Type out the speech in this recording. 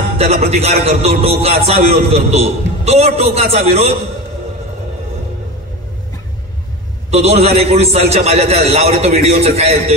त्याला प्रतिकार करतो, टोकाचा विरोध करतो. तो टोकाचा विरोध तो 2019 सालच्या माझ्या त्या लावरे तो व्हिडिओचं काय.